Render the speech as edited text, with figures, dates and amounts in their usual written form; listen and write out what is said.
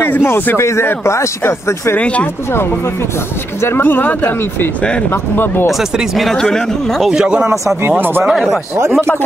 Irmão, você fez plástica? Você tá diferente? Cuzão. Acho que fizeram macumba pra mim, fez. Sério? Macumba boa. Essas três minas te olhando. Ô, joga na nossa vida, irmão. Vai lá, vai. Uma pra